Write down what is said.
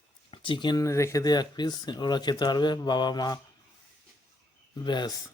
Chicken রেখে দিই এক পিস, ওরা খেতে পারবে, বাবা মা, ব্যাস।